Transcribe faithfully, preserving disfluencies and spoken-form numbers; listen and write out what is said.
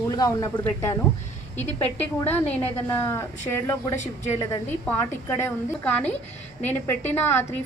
కూల్గా ఉన్నప్పుడు పెట్టాను. ఇది పెట్టి కూడా నేను ఏదైనా షేడ్లో కూడా షిఫ్ట్ చేయలేదండి. పాట్ ఇక్కడే ఉంది. కానీ నేను పెట్టిన త్రీ.